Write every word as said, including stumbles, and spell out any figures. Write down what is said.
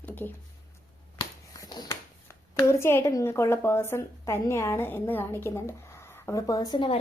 Okay, തീർച്ചയായിട്ടും നിങ്ങൾക്കുള്ള person തന്നെയാണ് എന്ന് കാണിക്കുന്നുണ്ട്. അവിടെ പേഴ്സണെ.